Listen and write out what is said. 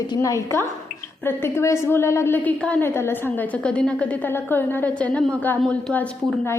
की नाही का? प्रत्येक वेळेस बोलायला लागलं की का नाही त्याला सांगायचं? कधी ना कधी त्याला कळणारच आहे ना. मग अमोल, तू आज पूर्ण.